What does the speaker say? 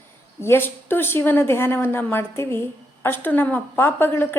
ಎಷ್ಟು ಶಿವನ ಧ್ಯಾನವನ್ನು ಮಾಡ್ತೀವಿ ಅಷ್ಟು ನಮ್ಮ ಪಾಪಗಳು.